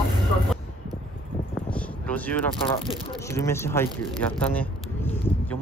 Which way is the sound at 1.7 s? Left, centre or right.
Centre.